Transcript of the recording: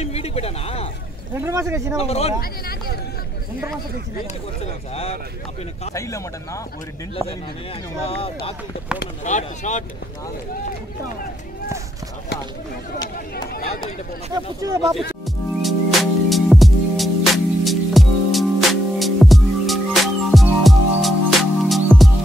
வீட்டுக்கு போயிட்டானா? 2.5 மாசம் கழிச்சு என்ன 2.5 மாசம் கழிச்சு வீட்டுக்கு வச்சிடலாம் சார். அப்ப எனக்கு சைடுல மட்டும்தான் ஒரு டென்ட். இல்ல சார், நான் ஆக்சுவலா டாக்டர் கிட்ட போனேன். Short short doctor கிட்ட போனா. புடிச்சுங்க பாப்பு.